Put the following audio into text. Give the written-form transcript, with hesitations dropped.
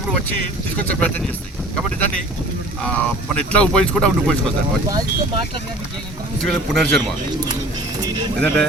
వచ్చి తీసుకొచ్చే ప్రయత్నం చేస్తాయి. కాబట్టి దాన్ని మనం ఎట్లా ఉపయోగించుకుంటే అప్పుడు ఉపయోగించుకోవచ్చు. దాన్ని పునర్జన్మ. ఎందుకంటే.